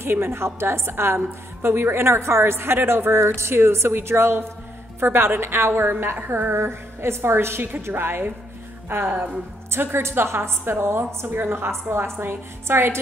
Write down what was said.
Came and helped us. But we were in our cars, headed over to, so we drove for about an hour, met her as far as she could drive, took her to the hospital. So we were in the hospital last night. Sorry, I